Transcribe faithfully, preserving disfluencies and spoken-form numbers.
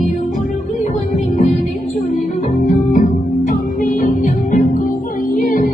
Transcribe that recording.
ഒഴുകി വന്നിങ്ങനെ ചൊല്ലുന്നു, അമ്മേ, ഞങ്ങൾക്കു വയ്യ.